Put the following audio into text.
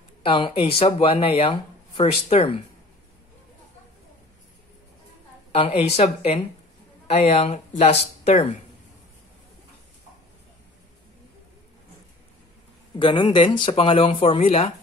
Ang A sub 1 ay ang first term. Ang A sub n ay ang last term. Ganun din sa pangalawang formula.